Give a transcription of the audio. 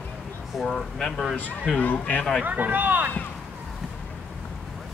For members who, and I quote,